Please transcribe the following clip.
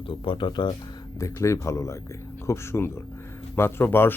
দোপাট্টাটা দেখলেই ভালো লাগে, খুব সুন্দর। মাত্র 1200।